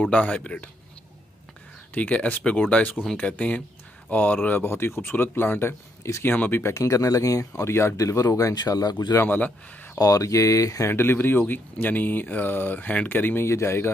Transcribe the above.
Pagoda hybrid, ठीक है, S pagoda इसको हम कहते हैं और बहुत ही खूबसूरत प्लांट है। इसकी हम अभी पैकिंग करने लगे हैं और ये आज डिलीवर होगा इंशाल्लाह गुजरांवाला। और ये हैंड डिलीवरी होगी, यानी हैंड कैरी में ये जाएगा।